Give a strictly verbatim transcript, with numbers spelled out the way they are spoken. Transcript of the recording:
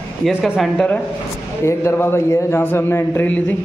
ये इसका सेंटर है, एक दरवाज़ा ये है जहाँ से हमने एंट्री ली थी।